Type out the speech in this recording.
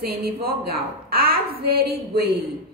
Semivogal. Averiguei.